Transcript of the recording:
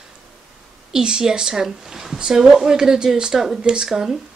ECS-10. So what we're going to do is start with this gun.